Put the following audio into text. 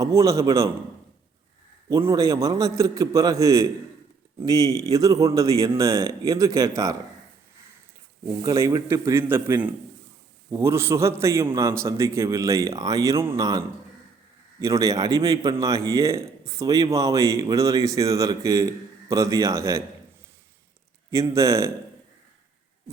அபூலஹபிடம், உன்னுடைய மரணத்திற்கு பிறகு நீ எதிர்கொண்டது என்ன என்று கேட்டார். உங்களை விட்டு பிரிந்த பின் ஒரு சுகத்தையும் நான் சந்திக்கவில்லை. ஆயினும் நான் என்னுடைய அடிமை பெண்ணாகிய சுவைபாவை விடுதலை செய்ததற்கு பிரதியாக இந்த